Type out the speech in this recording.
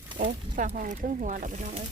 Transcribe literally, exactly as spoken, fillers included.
โอ้ฝ่าห้องถึงหัวแล้วพี่น้องเอ้ย